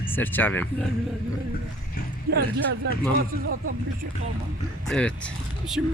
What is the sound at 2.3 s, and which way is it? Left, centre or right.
Speech, right.